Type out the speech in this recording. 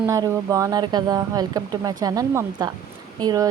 ఉన్నారు? బాగున్నారు కదా? Welcome to my channel Mamata. ఈరోజు.